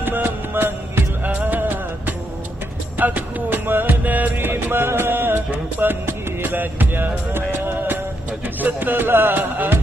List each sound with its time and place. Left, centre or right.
0.0 s music: right
1.3 s music: right
4.4 s music: right